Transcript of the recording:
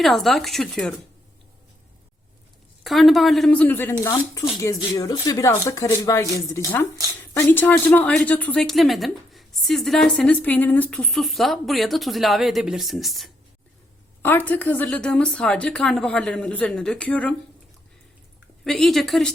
Biraz daha küçültüyorum. Karnabaharlarımızın üzerinden tuz gezdiriyoruz ve biraz da karabiber gezdireceğim. Ben iç harcıma ayrıca tuz eklemedim. Siz dilerseniz peyniriniz tuzsuzsa buraya da tuz ilave edebilirsiniz. Artık hazırladığımız harcı karnabaharlarımın üzerine döküyorum. Ve iyice karıştırıyorum.